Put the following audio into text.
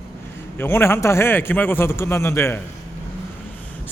영혼의 한타 해. 기말고사도 끝났는데.